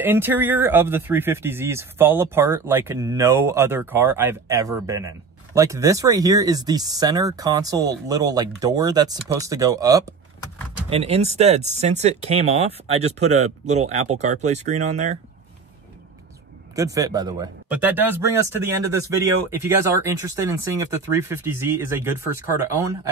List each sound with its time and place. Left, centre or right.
0.0 s speech: centre
16.7 s speech: centre